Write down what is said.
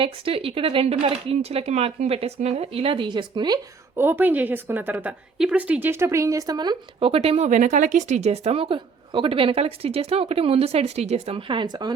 Next ఇక్కడ 2.5 ఇంచులకి marking పెట్టేసుకున్నాం కదా, ఇలా తీసేసుకుని ఓపెన్ చేసేసుకున్న తర్వాత ఇప్పుడు స్టిచ్ చేసేటప్పుడు ఏం చేస్తాం మనం, ఒకటేమో వెనకాలకి స్టిచ్ చేస్తాం, ఒకటి వెనకాలకి స్టిచ్ చేస్తాం, ఒకటి ముందు సైడ్ స్టిచ్ చేస్తాం హ్యాండ్స్. అవునా?